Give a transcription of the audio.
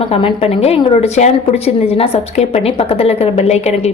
Comment பண்ணுங்க. எங்களோட channel பிடிச்சிருந்துச்சுன்னா சப்ஸ்கிரைப் பண்ணி பக்கத்தில் இருக்கிற பெல் ஐக்கனை கிளிக்.